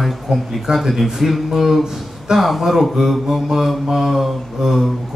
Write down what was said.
Complicate din film, da, mă rog, mă.